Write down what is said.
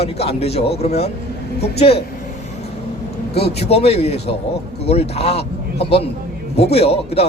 하니까 안 되죠. 그러면 국제 그 규범에 의해서 그걸 다 한번 보고요. 그다음.